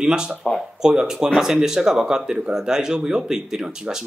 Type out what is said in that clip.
りました。声は聞こえませんでしたが、分かってるから大丈夫よと言ってるような気がし